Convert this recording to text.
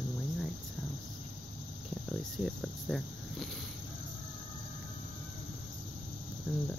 Wainwright's house. Can't really see it, but it's there. And